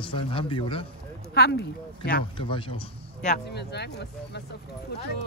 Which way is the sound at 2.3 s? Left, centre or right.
Centre.